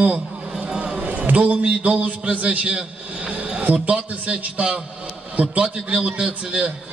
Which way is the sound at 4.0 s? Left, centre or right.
Right.